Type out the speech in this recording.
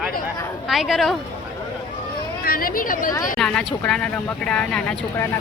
હાય કરો. નાના છોકરાના રમકડા, નાના છોકરાના.